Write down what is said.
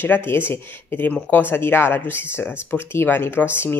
Maceratese. Vedremo cosa dirà la giustizia sportiva nei prossimi